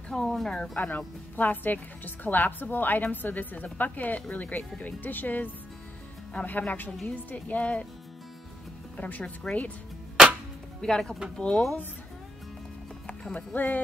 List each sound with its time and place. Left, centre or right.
0.1 s speech: centre
0.7 s speech: left
1.3 s a woman's voice: left
6.9 s a woman's voice: centre
7.3 s speech: left
8.9 s speech: left
10.8 s speech: centre
13.0 s speech: left